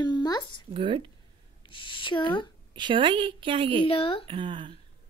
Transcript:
मस। गुड। श। श है ये, क्या है ये? ल। हाँ।